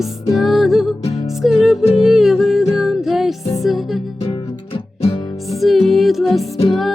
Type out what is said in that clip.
Стану, скажу привидам, та й все. Світла.